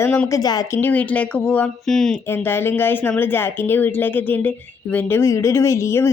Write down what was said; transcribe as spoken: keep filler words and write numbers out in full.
നമുക്ക് ജാക്കിന്റെ വീട്ടിലേക്ക് പോവാം. ഉം, എന്തായാലും ഗൈസ്, നമ്മൾ ജാക്കിന്റെ വീട്ടിലേക്ക് എത്തിയിട്ടുണ്ട്. ഇവന്റെ വീടൊരു വലിയ.